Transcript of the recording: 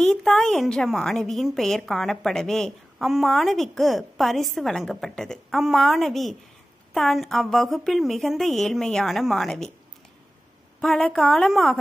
கீதா என்ற மாணவியின் பெயர் காணப்படவே அம்மாணவிக்கு பரிசு வழங்கப்பட்டது. அம்மாணவி தான் அவ்வகுப்பில் மிகுந்த ஏழ்மையான மாணவி. பல காலமாக.